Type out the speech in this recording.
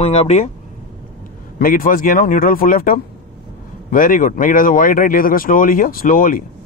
Moving அப்படியே. Make it first gear now, neutral, full left up. Very good. Make it as a wide right, leave the clutch slowly here, slowly.